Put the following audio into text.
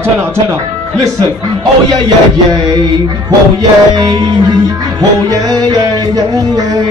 Turn up, turn up. Listen. Oh yeah, yeah, yeah. Oh yeah. Oh yeah, yeah, yeah, yeah.